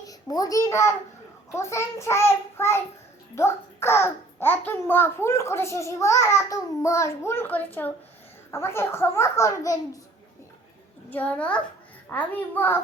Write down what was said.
মদিনার হোসেন সাহেব ভাই দক্ষ এত ভুল করেছে, এবার এত মাস ভুল করেছ, আমাকে ক্ষমা করবেন জনাব, আমি।